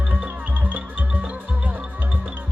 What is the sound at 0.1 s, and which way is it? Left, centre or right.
Music, right.